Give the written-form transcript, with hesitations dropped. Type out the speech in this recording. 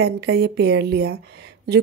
Pen का ये pair लिया जो।